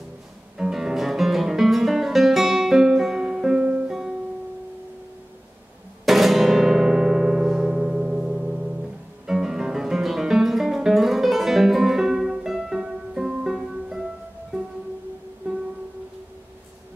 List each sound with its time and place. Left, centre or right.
0.6 s music: centre
3.6 s music: right
6.0 s music: centre
9.2 s guitar: centre